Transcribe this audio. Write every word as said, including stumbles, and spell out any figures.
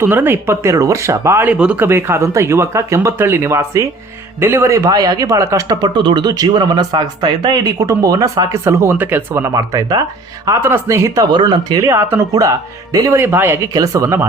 ಇಪ್ಪತ್ತೊಂದರಿಂದ ಇಪ್ಪತ್ತೆರಡು ವರ್ಷ ಬಾಳಿ ಬದುಕಬೇಕಾದಂಥ ಯುವಕ, ಕೆಂಬತ್ತಳ್ಳಿ ನಿವಾಸಿ, ಡೆಲಿವರಿ ಬಾಯ್ ಆಗಿ ಬಹಳ ಕಷ್ಟಪಟ್ಟು ದುಡಿದು ಜೀವನವನ್ನ ಸಾಗಿಸ್ತಾ ಇದ್ದ. ಇಡೀ ಕುಟುಂಬವನ್ನ ಸಾಕಿ ಸಲಹುವಂತ ಕೆಲಸವನ್ನ ಮಾಡ್ತಾ ಇದ್ದ. ಆತನ ಸ್ನೇಹಿತ ವರುಣ್ ಅಂತ ಹೇಳಿ, ಆತನು ಕೂಡ ಡೆಲಿವರಿ ಬಾಯ್ ಆಗಿ ಕೆಲಸವನ್ನ.